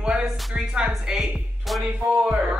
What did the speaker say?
What is 3 times 8? 24.